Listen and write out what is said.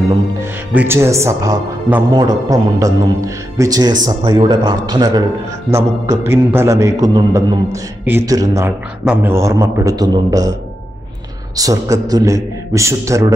വിജയസഭ നമ്മോടൊപ്പമുണ്ടെന്നും വിജയസഭയുടെ പ്രാർത്ഥനകൾ നമുക്ക് പിൻബലമേകുന്നുണ്ടെന്നും ഈ തിരുനാൾ നമ്മെ ഓർമ്മപ്പെടുത്തുന്നുണ്ട്. സ്വർഗത്തിലെ വിശുദ്ധരുടെ